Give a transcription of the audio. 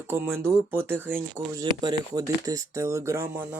Рекомендую потихеньку вже переходити з Телеграма на.